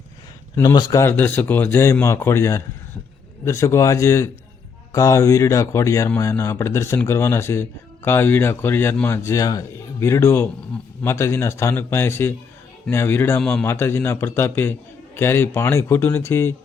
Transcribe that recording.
નમસ્કાર દર્શકો, જય મા ખોડિયાર. દર્શકો, આજે કા વીરડા ખોડિયારમાં એના આપણે દર્શન કરવાના છે. કા વીરડા ખોડિયારમાં જે આ વીરડો માતાજીના સ્થાનક પાસે છે ને આ વીરડામાં માતાજીના પ્રતાપે ક્યારેય પાણી ખોટું નથી.